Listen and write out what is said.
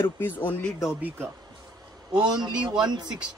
Rupees only dobby का, only 160।